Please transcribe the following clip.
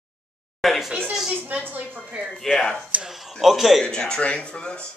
Ready for this. He says he's mentally prepared. Yeah. Okay. Did you train for this?